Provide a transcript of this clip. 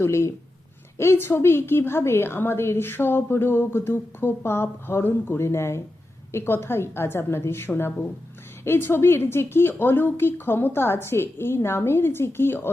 তোলে। এই ছবি কিভাবে আমাদের সব রোগ, দুঃখ, পাপ হরণ করে নেয়, এ কথাই আজ আপনাদের শোনাবো। এই ছবির যে কি অলৌকিক ক্ষমতা আছে, এই নামের যে কি।